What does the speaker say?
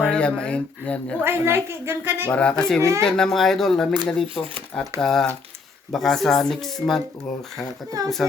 Yan, mainit yan. Oh, I like it. Gan ka na Para kasi winter na, mga idol, lamig na dito. At baka sa next month o sa katapusan.